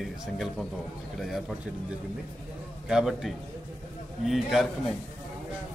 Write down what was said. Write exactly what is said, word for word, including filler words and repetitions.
సంకల్పంతో ఇక్కడ ఏర్పాటు చేయడం జరిగింది. కాబట్టి ఈ కార్యక్రమం.